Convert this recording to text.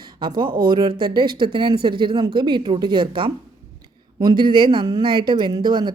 അപ്പോൾ ഓരോരുത്തരുടെ ഇഷ്ടത്തിനനുസരിച്ചിട്ട് നമുക്ക് ബീട്രൂട്ട് ചേർക്കാം. മുന്തിരി ഇതേ നന്നായിട്ട് വെന്ത് വന്നിട്ട്.